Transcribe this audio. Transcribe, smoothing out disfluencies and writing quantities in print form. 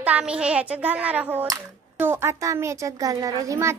आता आम्ही हे ह्याच्यात घालणार आहोत. तो आता आम्ही ह्याच्यात घालणार आहोत ही माती.